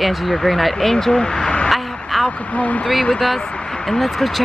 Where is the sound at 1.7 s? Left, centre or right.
Centre.